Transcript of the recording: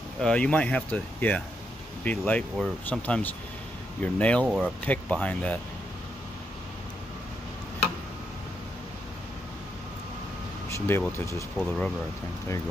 You might have to, yeah, be light, or sometimes your nail or a pick behind that. You should be able to just pull the rubber, I think. There you go.